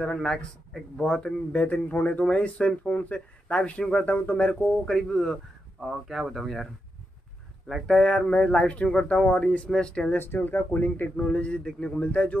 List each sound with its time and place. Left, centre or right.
0.0 s speech: centre
1.1 s speech: left
2.2 s speech: left
2.8 s speech: left
4.8 s speech: centre
5.8 s speech: centre
7.8 s speech: centre
8.3 s speech: left
10.1 s speech: left
11.2 s speech: left
12.0 s speech: left